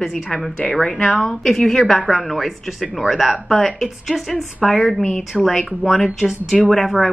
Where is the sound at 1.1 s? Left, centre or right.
Centre.